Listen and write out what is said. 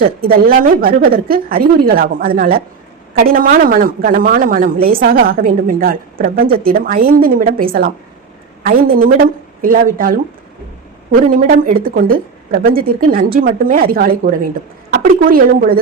இதெல்லாமே வருவதற்கு அறிகுறிகளாகும். அதனால கடினமான மனம், கனமான மனம் லேசாக ஆக வேண்டும் என்றால் பிரபஞ்சத்திடம் 5 நிமிடம் பேசலாம். 5 நிமிடம் இல்லாவிட்டாலும் 1 நிமிடம் எடுத்துக்கொண்டு பிரபஞ்சத்திற்கு நன்றி மட்டுமே அதிகாலை கூற வேண்டும். அப்படி கூறி எழும் பொழுது.